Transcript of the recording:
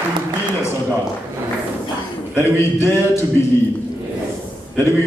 Within us, O God, that we dare to believe, that we